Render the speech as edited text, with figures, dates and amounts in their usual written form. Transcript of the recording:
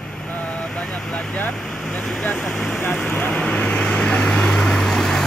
Banyak belajar dan juga sertifikasi ya.